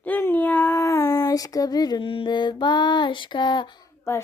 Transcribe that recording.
Dünya aşka büründü başka.